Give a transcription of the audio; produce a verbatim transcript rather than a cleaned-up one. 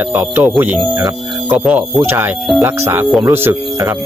ตอบโต้ผู้หญิงนะครับก็เพราะผู้ชายรักษาความรู้สึกนะครับ